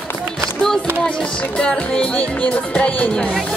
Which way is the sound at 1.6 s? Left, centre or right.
Left.